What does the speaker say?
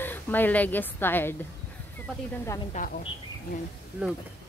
My leg is tired. So, pati doon daming tao. Ayan, look.